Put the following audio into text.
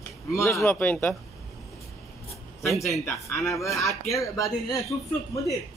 ليش ما في انت؟ Same same انت. أنا اكل بعدين شوف شوف مدير.